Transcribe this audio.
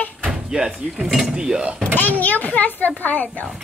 Yes, you can steer. And you press the pedal.